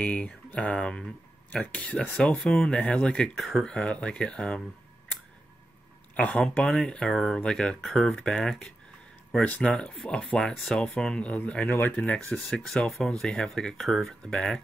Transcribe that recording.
A cell phone that has like a hump on it, or like a curved back, where it's not a flat cell phone. I know like the Nexus 6 cell phones, they have like a curve in the back.